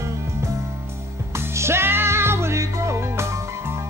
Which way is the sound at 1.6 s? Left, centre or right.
Right.